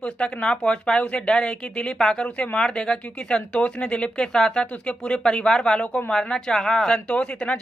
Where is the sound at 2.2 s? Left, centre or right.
Left.